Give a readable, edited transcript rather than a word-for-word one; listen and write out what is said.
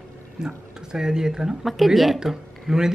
No, tu stai a dieta, no? Ma che dieta? Detto? Lunedì.